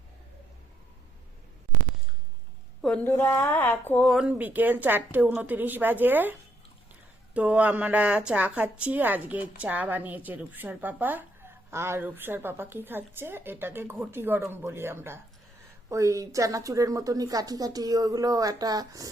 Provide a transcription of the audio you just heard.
বন্ধুরা, এখন বিকেল 4:29 বাজে। তো আমরা চা খাচ্ছি। আজকে চা বানিয়েছে রূপসার পাপা। আর রূপসার পাপা কি খাচ্ছে, এটাকে ঘটি গরম বলি আমরা। ওই চানাচুরের মতনই কাঠি কাঠি ওইগুলো একটা।